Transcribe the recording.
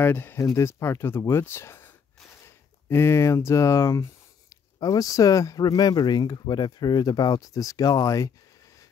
In this part of the woods, and I was remembering what I've heard about this guy.